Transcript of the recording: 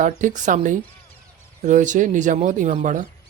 তার ঠিক সামনেই রয়েছে নিজামত ইমামবাড়া।